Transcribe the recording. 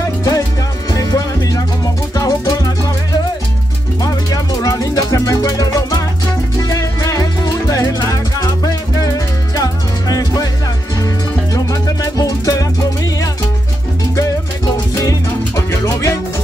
Que ella me cuela, mira cómo gusta con la suave. María Mora linda que me cuela lo más que me gusta en la café que ella me cuela. Lo más que me gusta es la comida que me cocina. Óyelo bien.